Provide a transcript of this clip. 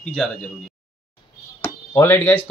ही ज़्यादा जरूरी है। Alright guys.